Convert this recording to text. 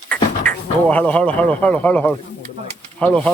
हो, हळू हळू हळू हळू हळू हळू हळू हळू.